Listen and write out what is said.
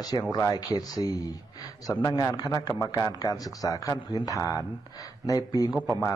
เชียงรายเขต 4 สำนักงานคณะกรรมการการศึกษาขั้นพื้นฐาน ในปีงบประมาณ